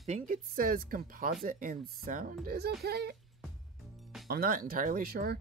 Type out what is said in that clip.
Think it says composite and sound is okay? I'm not entirely sure.